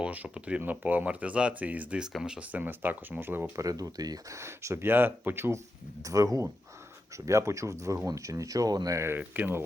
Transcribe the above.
Що потрібно по амортизації, і з дисками, що з цими також можливо передути їх, щоб я почув двигун. Щоб я почув двигун, чи нічого не кинуло.